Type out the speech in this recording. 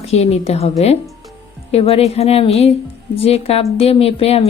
মাখিয়ে নিতে হবে। এবার এখানে আমি যে কাপ দিয়ে মেপে আমি